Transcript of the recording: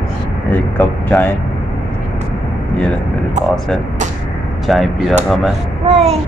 एक कप चाय ये मेरे पास है, चाय पी रहा था मैं।